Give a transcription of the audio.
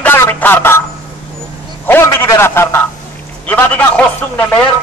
Տակը պիտի դառնայ։ Հոն պիտի վերադառնայ։ Եւ ատիկա խոստումն է մեր։